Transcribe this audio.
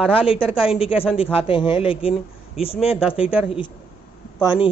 आधा लीटर का इंडिकेशन दिखाते हैं, लेकिन इसमें 10 लीटर पानी।